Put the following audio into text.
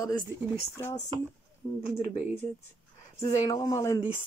Dat is de illustratie die erbij zit. Ze zijn allemaal in die